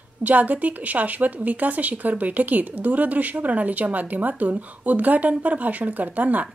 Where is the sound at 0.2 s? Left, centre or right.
Right.